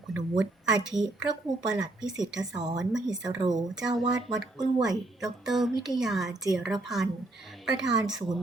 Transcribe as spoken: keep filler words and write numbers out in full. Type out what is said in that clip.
คุณวุฒิ อาทิ พระครูปลัดพิสิทธสร มหิสโร เจ้าอาวาสวัดกล้วย ดร.วิทยา เจียรพันธ์ ประธานศูนย์